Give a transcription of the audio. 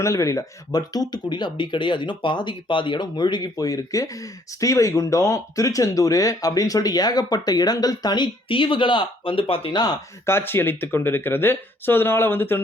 திருநெல்வேலியில. பட் தூத்துக்குடியில அப்படி கிடையாது. இன்னும் பாதிக்கு பாதி இடம் மூழ்கி போயிருக்கு. ஸ்ரீவைகுண்டம், திருச்செந்தூர் அப்படின்னு சொல்லிட்டு ஏகப்பட்ட இடங்கள் தனி தீவுகளா வந்து பாத்தீங்கன்னா காட்சி அளித்துக் கொண்டிருக்கிறது. ஸோ அதனால வந்து